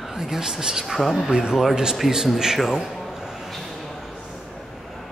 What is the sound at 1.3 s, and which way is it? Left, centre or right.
Speech, right.